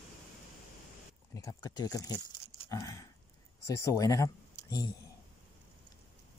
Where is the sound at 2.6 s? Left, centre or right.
Centre.